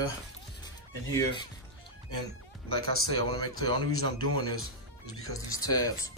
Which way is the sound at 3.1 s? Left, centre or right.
Centre.